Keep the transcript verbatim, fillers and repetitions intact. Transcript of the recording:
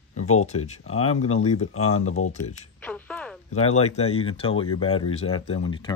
Voltage. I'm gonna leave it on the voltage. Confirm. 'Cause I like that you can tell what your battery's at then when you turn.